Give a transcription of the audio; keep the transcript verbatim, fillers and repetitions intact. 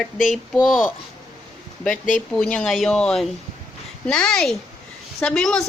Birthday po. Birthday po niya ngayon. Nay, sabi mo.